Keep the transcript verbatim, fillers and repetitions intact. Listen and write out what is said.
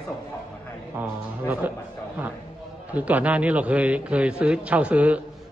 ส่งของมาให้ อ๋อเราก็ ส่งบัตรจอง ฮะคือก่อนหน้านี้เราเคยเคยซื้อเช่าซื้อ